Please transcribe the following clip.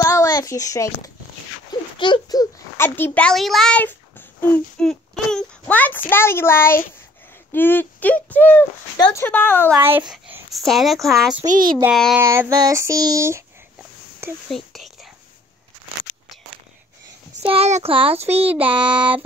Slower if you shrink. Empty belly life. One smelly life. No tomorrow life. Santa Claus we never see. Wait, take that. Santa Claus we never.